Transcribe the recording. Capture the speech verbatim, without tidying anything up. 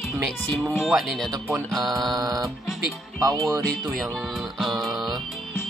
Maksimum watt dia ni ataupun uh, peak power dia tu yang uh,